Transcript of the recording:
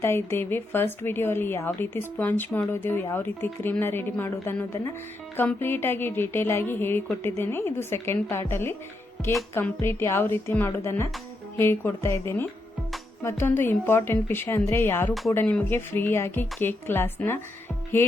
ಇದ್ದೇವೆ. First video ಅಲ್ಲಿ ಯಾವ ರೀತಿ ಸ್ಪಾಂಜ್ ಮಾಡೋದು, ಯಾವ ರೀತಿ ಕ್ರೀಮ್ನ ರೆಡಿ ಮಾಡೋದು ಅನ್ನೋದನ್ನು ಕಂಪ್ಲೀಟಾಗಿ ಡೀಟೇಲ್ ಆಗಿ ಹೇಳಿಕೊಟ್ಟಿದ್ದೇನೆ. ಇದು ಸೆಕೆಂಡ್ ಪಾರ್ಟಲ್ಲಿ ಕೇಕ್ ಕಂಪ್ಲೀಟ್ ಯಾವ ರೀತಿ ಮಾಡೋದನ್ನು ಹೇಳಿಕೊಡ್ತಾ ಇದ್ದೇನೆ. ಮತ್ತೊಂದು ಇಂಪಾರ್ಟೆಂಟ್ ವಿಷಯ ಅಂದರೆ, ಯಾರೂ ಕೂಡ ನಿಮಗೆ ಫ್ರೀಯಾಗಿ ಕೇಕ್ ಕ್ಲಾಸ್ನ ಹೇಳಿ.